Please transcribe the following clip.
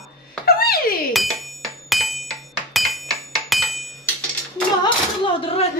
ويلي الله أكبر، الله ضراتني.